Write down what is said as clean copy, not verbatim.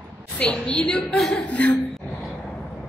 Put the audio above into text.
Sem milho.